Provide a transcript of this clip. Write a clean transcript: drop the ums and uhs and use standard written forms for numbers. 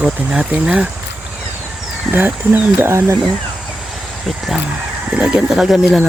Ikutin natin ha. Dati na ang daanan oh. Wait lang. Nilagyan talaga nila.